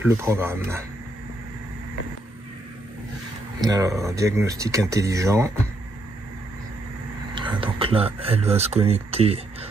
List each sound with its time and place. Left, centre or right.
0.0 s speech: centre
3.6 s speech: centre
7.3 s speech: centre